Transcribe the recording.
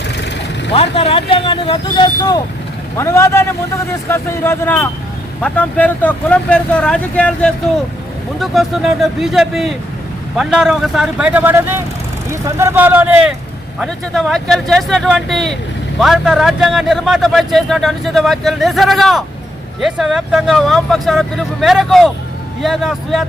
భారత రాజ్యాంగాన్ని రద్దు చేస్తూ మనువాదాన్ని ముందుకు తీసుకొస్తూ ఈ రోజున మతం పేరుతో, కులం పేరుతో రాజకీయాలు చేస్తూ ముందుకు వస్తున్న బీజేపీ బండారం ఒకసారి బయటపడింది. ఈ సందర్భంలోనే అనుచిత వ్యాఖ్యలు చేసినటువంటి భారత రాజ్యాంగ నిర్మాతపై చేసినటువంటి అనుచిత వ్యాఖ్యలు నిరసనగా దేశవ్యాప్తంగా వామపక్షాల పిలుపు మేరకు టీఆర్ఎస్.